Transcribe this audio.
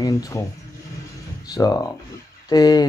Intro. Så det.